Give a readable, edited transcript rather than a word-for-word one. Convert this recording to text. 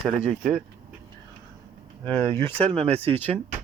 Yükselecekti. Yükselmemesi için.